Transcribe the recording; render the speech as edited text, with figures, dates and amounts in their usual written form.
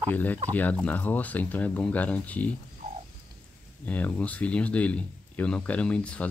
Ele é criado na roça, então é bom garantir alguns filhinhos dele. Eu não quero me desfazer.